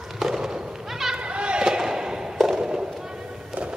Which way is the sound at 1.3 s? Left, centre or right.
Right.